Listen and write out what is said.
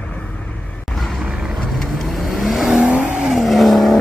(no speech)